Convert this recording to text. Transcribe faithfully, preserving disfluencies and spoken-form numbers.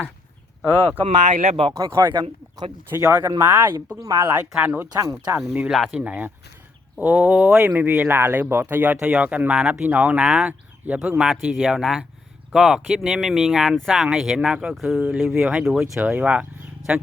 เออ ก็มาอีกแล้วบอกค่อยๆกันทยอยกันมาอย่าเพิ่งมาหลายคันโอ้ช่างชาติมีเวลาที่ไหนอะ โอ้ยไม่มีเวลาเลยบอกทยอยทยอยกันมานะพี่น้องนะ อย่าเพิ่งมาทีเดียวนะ ก็คลิปนี้ไม่มีงานสร้างให้เห็นนะ ก็คือรีวิวให้ดูเฉยๆว่าช่าง